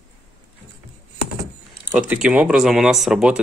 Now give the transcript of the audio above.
Вот таким образом у нас работает.